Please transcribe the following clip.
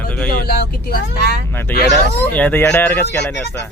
कधी जेवला, किती वाजता? नाही तर येड्यासारखाच केला नाही असता.